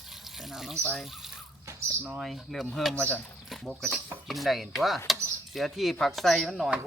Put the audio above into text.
ใส่น้ำลงไป จักหน่อยเริ่มเฮิมว่าซั่นบกก็กินได้ตัวเสียที่ผักใส่มันหน่อย